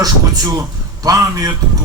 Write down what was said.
Цю пам'ятку.